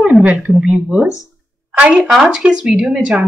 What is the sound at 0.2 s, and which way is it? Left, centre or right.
Speech, right.